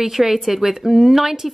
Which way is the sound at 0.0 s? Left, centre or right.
Centre.